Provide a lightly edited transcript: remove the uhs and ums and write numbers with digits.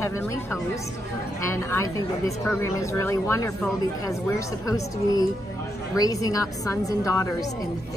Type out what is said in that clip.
Heavenly Host, and I think that this program is really wonderful because we're supposed to be raising up sons and daughters in the